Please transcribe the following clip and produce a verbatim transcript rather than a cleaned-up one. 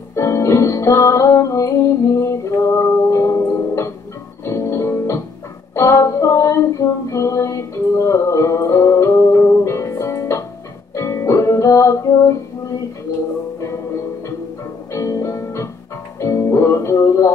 Each time we meet love, I find complete love. Without your sweet love, what would